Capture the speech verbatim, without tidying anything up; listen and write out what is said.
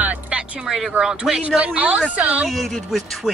Uh, that Tomb Raider girl on Twitch. We know but you're also affiliated with Twitch.